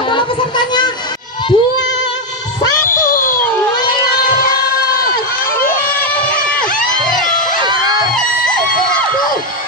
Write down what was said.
Dulu pesertanya. 2, 1.